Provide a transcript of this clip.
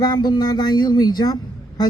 Ben bunlardan yılmayacağım.